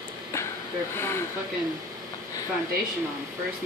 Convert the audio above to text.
Better put on the fucking foundation on first.